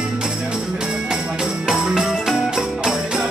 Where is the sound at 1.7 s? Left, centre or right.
Centre.